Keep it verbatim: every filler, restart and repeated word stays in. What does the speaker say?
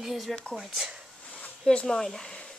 His ripcords. Here's mine.